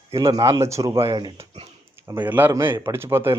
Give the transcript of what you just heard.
இல்லை 4 லட்சம் ரூபாயான்ட்டு. நம்ம எல்லாருமே படித்து பார்த்த.